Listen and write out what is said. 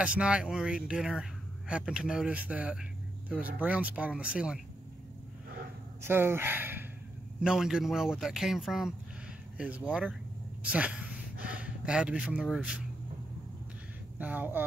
Last night when we were eating dinner, I happened to notice that there was a brown spot on the ceiling. So, knowing good and well what that came from is water. So that had to be from the roof. Now,